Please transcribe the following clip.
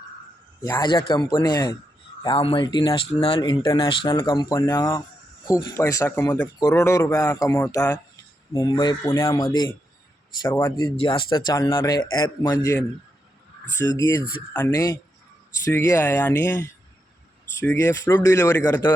ह्या ज्या कंपन्या आहेत, ह्या मल्टीनॅशनल इंटरनॅशनल कंपन्या खूप पैसा कमवतात, करोडो रुपया कमवतात. मुंबई पुण्यामध्ये सर्वाधिक जास्त चालणारे ॲप म्हणजे स्विगीज आणि स्विगी आहे आणि Swiggy food delivery करतं.